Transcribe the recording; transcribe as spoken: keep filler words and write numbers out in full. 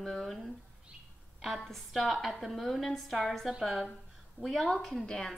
Moon, at the star, at the moon and stars above, we all can dance.